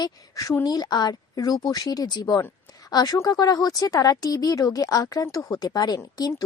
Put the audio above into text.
সুনীল আর রূপসীর জীবন। আশঙ্কা করা হচ্ছে তারা টিবি রোগে আক্রান্ত হতে পারেন, কিন্তু।